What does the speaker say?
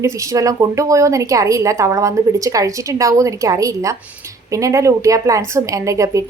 Fish വല്ലതും കൊണ്ടുപോയോ എന്ന് എനിക്കറിയില്ല. തവള വന്ന് പിടിച്ച് കഴിച്ചിട്ടുണ്ടാവുമോ എന്ന് എനിക്കറിയില്ല. പിന്നെ എന്റെ ലൂട്ടിയ പ്ലാന്റ്സും എന്റെ ഗപ്പി.